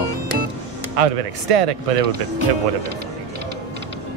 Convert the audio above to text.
I would have been ecstatic, but it would have been funny.